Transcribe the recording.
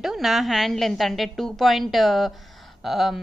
నా hand length అంటే 2.